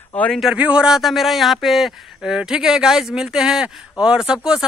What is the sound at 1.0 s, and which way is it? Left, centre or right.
A man's voice, centre.